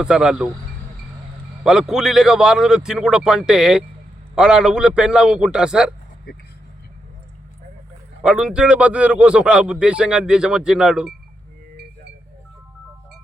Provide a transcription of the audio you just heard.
Sir వాళ్ళు? వాళ్ళ కూలీ లేక వారం రోజులు తినకుండా పంటే వాడు ఆడ ఊళ్ళో పెన్లా ఊకుంటారు సార్. వాడు ఉంచాడు బతుకు కోసం దేశం కానీ దేశం వచ్చినాడు.